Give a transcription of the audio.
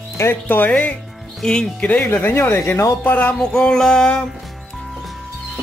Esto es increíble, señores, que no paramos con la...